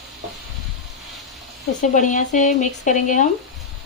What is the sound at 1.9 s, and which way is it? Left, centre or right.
Speech, left.